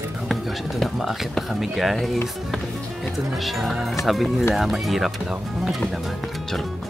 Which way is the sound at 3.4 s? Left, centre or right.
Centre.